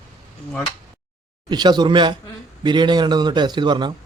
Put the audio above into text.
ഇഷ സുർമിയ, ബിരിയാണി എങ്ങനെ ഉണ്ടെന്ന് ടേസ്റ്റ് ചെയ്ത് പറഞ്ഞാൽ.